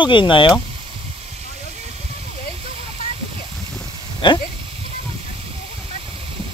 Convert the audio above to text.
쪽에 있나요? 에?